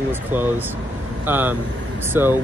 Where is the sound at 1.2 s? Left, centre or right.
Centre.